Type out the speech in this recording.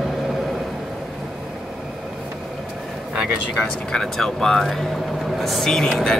And I guess you guys can kind of tell by the seating that